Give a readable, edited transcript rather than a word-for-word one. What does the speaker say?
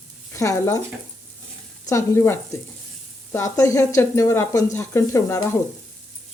खायला चांगली वाटते. तर आता ह्या चटणीवर आपण झाकण ठेवणार आहोत.